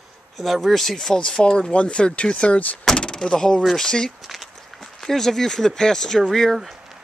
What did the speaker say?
And that rear seat folds forward 1/3, 2/3, or the whole rear seat. Here's a view from the passenger rear.